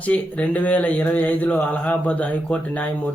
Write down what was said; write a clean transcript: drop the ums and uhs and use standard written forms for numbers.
2025లో Allahabad high court న్యాయమూర్తి.